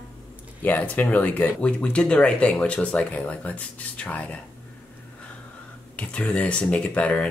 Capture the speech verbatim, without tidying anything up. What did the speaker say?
Yeah, it's been really good. We, we did the right thing, which was like, hey, like, let's just try to get through this and make it better.